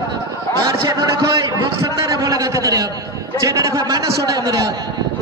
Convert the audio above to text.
और चेक नोडे खोय बॉक्स अंदर रे बॉल गाते दरिया चेक नोडे खोय माइनस शॉट एम दरिया।